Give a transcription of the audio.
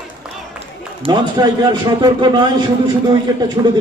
Non striker সতর্ক নয়, শুধু শুধু উইকেটটা ছুড়ে।